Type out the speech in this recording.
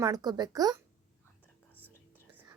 ಮಾಡ್ಕೋಬೇಕು.